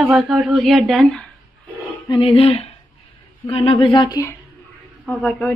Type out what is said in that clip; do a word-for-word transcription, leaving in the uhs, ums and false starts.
Workout हो गया done. मैंने इधर गाना बजा के और वर्कआउट।